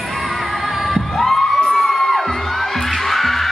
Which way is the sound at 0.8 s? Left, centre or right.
Centre.